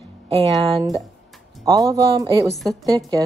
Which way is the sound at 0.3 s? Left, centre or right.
Right.